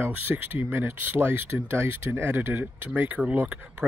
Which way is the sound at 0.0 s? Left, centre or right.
Right.